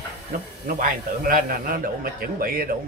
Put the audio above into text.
Nó bay tượng lên là nó đủ mà chuẩn bị đủ.